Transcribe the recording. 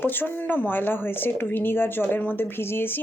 প্রচণ্ড ময়লা হয়েছে, একটু ভিনিগার জলের মধ্যে ভিজিয়েছি।